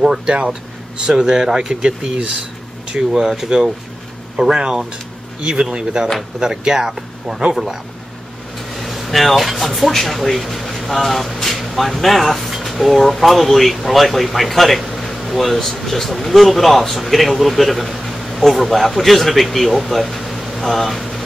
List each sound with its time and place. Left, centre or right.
0.3 s speech: right; by 14.8 s centre
14.8 s air conditioning: centre
15.8 s speech: centre
20.2 s a sound: centre